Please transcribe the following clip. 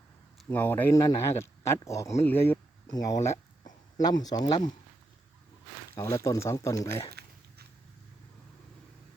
เงาได้หนาๆก็ตัดออกมันเหลืออยู่เงาละ ลำสองลำ เงาละต้นสองต้นไป